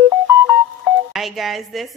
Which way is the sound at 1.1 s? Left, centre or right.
Centre.